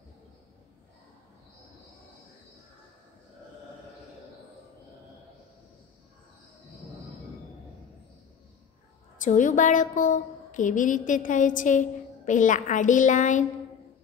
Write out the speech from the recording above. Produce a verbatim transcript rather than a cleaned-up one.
જોયું બાળકો, કેવી રીતે થાય છે? પહેલાં આડી લાઈન.